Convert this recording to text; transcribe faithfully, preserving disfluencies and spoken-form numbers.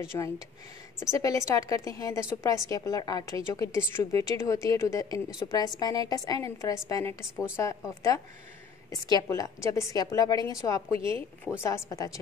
Joint. सबसे पहले start करते हैं the suprascapular artery, जो कि डिस्ट्रीब्यूटेड होती है to the supraspinatus and infraspinatus fossa of the scapula। जब स्कैपुला पढ़ेंगे, सो आपको ये फोसास पता चले।